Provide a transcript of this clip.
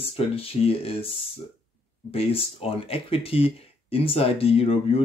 Strategy is based on equity inside the Europe.